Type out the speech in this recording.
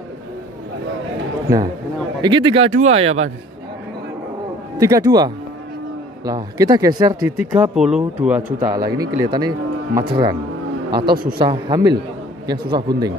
Nah, ini 32 ya, Pak. 32. Lah, kita geser di 32 juta. Lah, ini kelihatannya majeran atau susah hamil, ya, susah bunting.